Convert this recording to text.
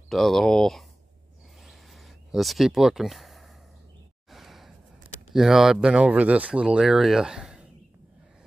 Out of the hole. Let's keep looking. You know, I've been over this little area.